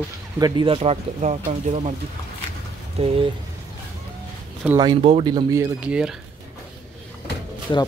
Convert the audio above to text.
گڈی دا، ٹرک دا، بھاویں جیہدا مرضی۔ تے لائن بہت وڈی لمبی لگی ہے یار۔ فیر۔